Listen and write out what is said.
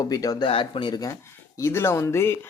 பீட்டை வந்து ஆட் பண்ணியிருக்கேன். இதில் வந்து.